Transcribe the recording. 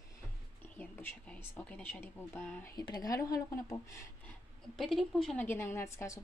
Yan po siya, guys. Okay na siya, di po ba? Pinaghalo-halo ko na po. Pwede din po siya lagyan ng nuts, kaso